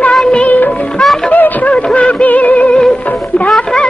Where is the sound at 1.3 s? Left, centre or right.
Left.